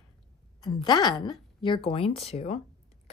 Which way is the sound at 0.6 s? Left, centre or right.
Centre.